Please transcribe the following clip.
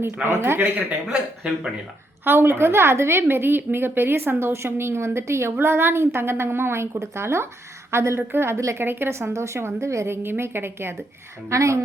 நமக்கு கிடைக்கிற டைம்ல ஹெல்ப் பண்ணிடலாம். அவங்களுக்கு வந்து அதுவே மிகப்பெரிய சந்தோஷம். நீங்கள் வந்துட்டு எவ்வளோதான் நீங்கள் தங்கம் தங்கமாக வாங்கி கொடுத்தாலும் அதில் கிடைக்கிற சந்தோஷம் வந்து வேறு எங்கேயுமே கிடைக்காது. ஆனால்.